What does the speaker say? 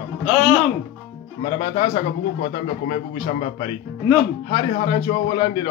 Namu. Maramata saga bugu kota be kome Bubu Samba Paris. Namu. Hari haranco wolandi.